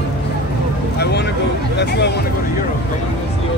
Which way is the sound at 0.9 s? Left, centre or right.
Left.